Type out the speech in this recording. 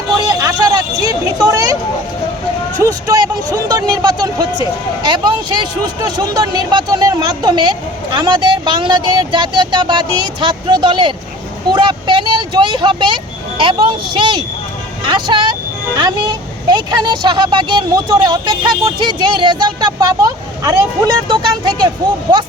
করি, আশা রাখছি ভিতরে সুষ্ঠু এবং সুন্দর নির্বাচন হচ্ছে এবং সেই সুষ্ঠু সুন্দর নির্বাচনের মাধ্যমে আমাদের বাংলাদেশ জাতীয়তাবাদী ছাত্র দলের পুরা প্যানেল জয়ী হবে এবং সেই আশা আমি এইখানে শাহবাগের মোচরে অপেক্ষা করছি যে রেজাল্টটা পাবো। আর এই ফুলের দোকান থেকে।